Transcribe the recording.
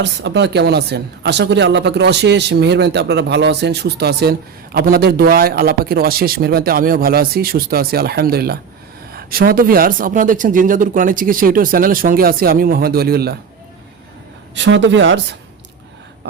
আপনারা কেমন আছেন? আশা করি আল্লাহ পাকের অশেষ মেহেরবানিতে আপনারা ভালো আছেন, সুস্থ আছেন। আপনাদের দোয়ায় আল্লাহ পাকের অশেষ মেহেরবানিতে আমিও ভালো আছি, সুস্থ আছি, আলহামদুলিল্লাহ। সমাত ভিউয়ার্স, আপনারা দেখছেন জিনজাদুর কোরআনের চিকিৎসা ইউটিউব চ্যানেলের সঙ্গে আছি আমি মোহাম্মদ ওয়ালিউল্লাহ। সমাত ভিউয়ার্স,